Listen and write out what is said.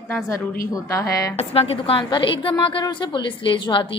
इतना जरूरी होता है। अस्मा की दुकान पर एकदम आकर उसे पुलिस ले जाती।